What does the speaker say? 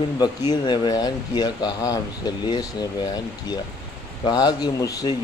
बिन बकीर ने बयान किया, कहा हमसे लेस ने बयान किया, कहा कि मुझसे।